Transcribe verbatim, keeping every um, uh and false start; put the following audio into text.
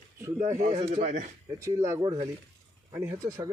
सुद्धा हे ह्यांचं- ह्याची लागवड झाली आणि ह्याचं सगळं.